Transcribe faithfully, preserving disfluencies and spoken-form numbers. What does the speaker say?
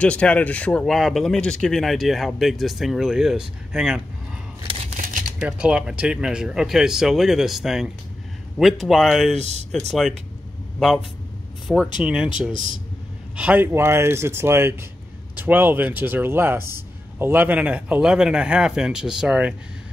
Just had it a short while, but let me just give you an idea how big this thing really is. Hang on. I gotta pull out my tape measure. Okay, so look at this thing. Width-wise, it's like about fourteen inches. Height-wise, it's like twelve inches or less. eleven and a, eleven and a half inches, sorry.